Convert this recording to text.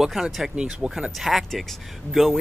What kind of techniques, what kind of tactics go